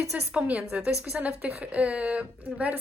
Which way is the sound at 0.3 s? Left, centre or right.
Right.